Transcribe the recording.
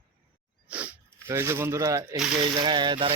তো এই যে বন্ধুরা, এই যে এই জায়গায় দাঁড়ায়।